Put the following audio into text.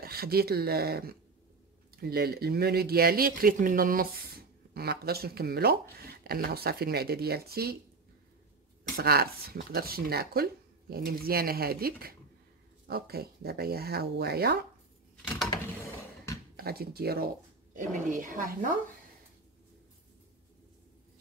خديت المنيو ديالي، كليت منه النص، ما قدرتش نكملو لأنه صافي المعدة ديالتي صغارت، ما قدرتش ناكل، يعني مزيانه هذيك. OK دابا يا ها هوايا غادي نديرو مليحة هنا.